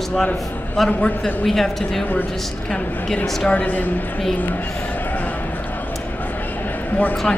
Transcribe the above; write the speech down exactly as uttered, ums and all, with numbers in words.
There's a lot of, a lot of work that we have to do. We're just kind of getting started in being um, more conscious.